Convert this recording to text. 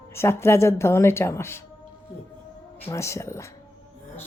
সাত রাজার ধন এটা আমার, মাশাআল্লাহ।